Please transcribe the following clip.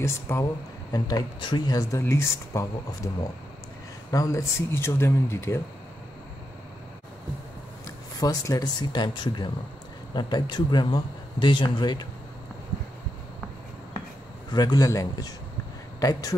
Highest power and type 3 has the least power of them all. Now let's see each of them in detail. First, let us see type 3 grammar. Now type 3 grammar, they generate regular language. Type 3